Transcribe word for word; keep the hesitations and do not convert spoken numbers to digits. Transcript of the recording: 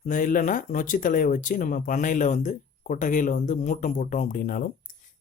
இந்த இல்லைன்னா நொச்சி தலையை வச்சு நம்ம பண்ணையில் வந்து கொட்டகையில் வந்து மூட்டம் போட்டோம் அப்படின்னாலும்.